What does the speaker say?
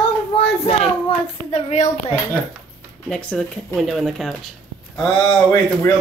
Wants the real thing. Next to the window and the couch. Oh, wait, the real